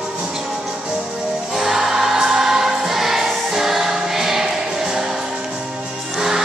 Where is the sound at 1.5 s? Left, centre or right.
Centre.